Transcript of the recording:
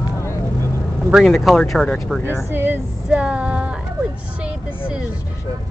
I'm bringing the color chart expert here. This is, I would say this is